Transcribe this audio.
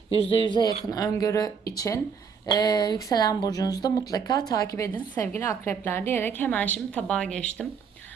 %100'e yakın öngörü için yükselen burcunuzu da mutlaka takip edin sevgili akrepler diyerek hemen şimdi tabağa geçtim.